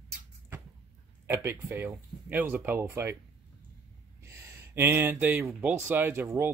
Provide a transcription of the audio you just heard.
Epic fail. It was a pillow fight. And they both sides have rolled.